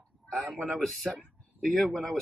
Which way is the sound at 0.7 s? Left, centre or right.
Centre.